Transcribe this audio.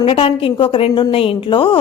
ఉండటానికి ఇంకొక 2 ఉన్నాయి ఇంట్లో.